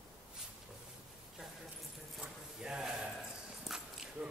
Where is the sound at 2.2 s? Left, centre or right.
Centre.